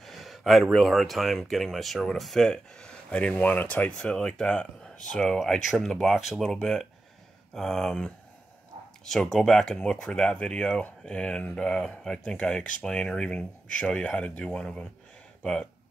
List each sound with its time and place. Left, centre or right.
0.0 s speech: centre